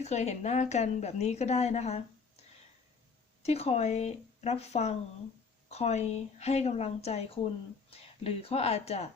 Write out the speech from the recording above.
เคยเห็นหน้ากันแบบนี้ก็ได้นะคะ ที่คอยรับฟัง คอยให้กำลังใจคุณ หรือเขาอาจจะ